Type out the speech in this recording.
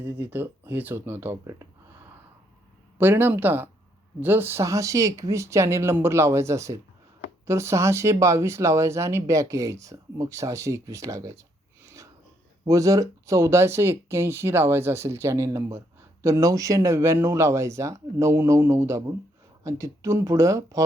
तिथं हेच होत नव्हतं ऑपरेट. परिणामतः जर 621 चॅनेल नंबर लावायचा असेल तर 622 लावायचा आणि बॅक यायचं, मग 621 लागायचं. व जर 1481 लावायचा असेल चॅनेल नंबर तर 999 लावायचा, 999 दाबून, आणि तिथून पुढं.